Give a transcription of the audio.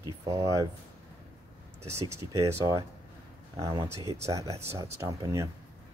55 to 60 psi. Once it hits that, that starts dumping you.